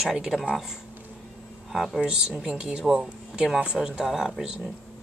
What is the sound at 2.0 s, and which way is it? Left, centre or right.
Speech, centre.